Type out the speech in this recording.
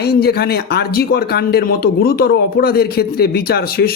আইন যেখানে আরজিকর কাণ্ডের মতো গুরুতর অপরাধের ক্ষেত্রে বিচার শেষ।